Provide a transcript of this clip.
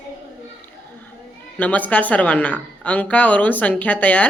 नमस्कार सर्वांना. अंकावरून संख्या तयार.